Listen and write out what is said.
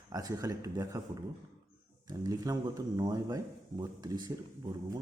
আজকে খালি একটু ব্যাখ্যা করব। লিখলাম কত? 9/32-এর বর্গমূল।